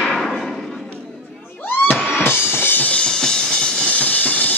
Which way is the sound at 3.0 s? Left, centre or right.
Left.